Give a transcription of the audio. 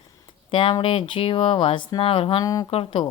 त्यामुळे जीव वासना ग्रहण करतो.